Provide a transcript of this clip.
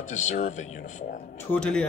Deserve that uniform. Totally.